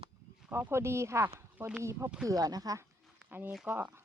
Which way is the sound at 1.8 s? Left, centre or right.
Right.